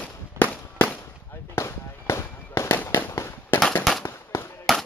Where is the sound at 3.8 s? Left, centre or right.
Centre.